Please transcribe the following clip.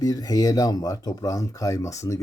Bir heyelan var. Toprağın kaymasını.